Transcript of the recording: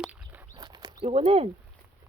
요거는.